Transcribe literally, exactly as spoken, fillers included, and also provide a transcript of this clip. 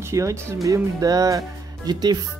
Antes mesmo da, de ter.